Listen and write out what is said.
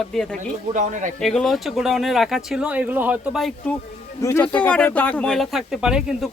দিয়ে থাকি। গোডাউনে রাখি। এগুলো হচ্ছে গোডাউনে রাখা ছিল। এগুলো হয়তো বা একটু দুই চারটা কাপড়ের দাগ ময়লা থাকতে পারে, কিন্তু।